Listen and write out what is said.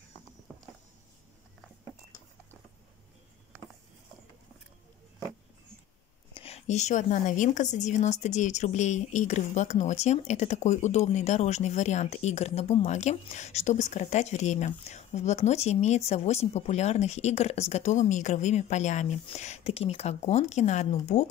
Еще одна новинка за 99 рублей – игры в блокноте. Это такой удобный дорожный вариант игр на бумаге, чтобы скоротать время. В блокноте имеется 8 популярных игр с готовыми игровыми полями, такими как гонки на одну букву.